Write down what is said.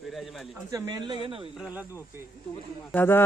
आमच्या मेनला घे ना. दादा.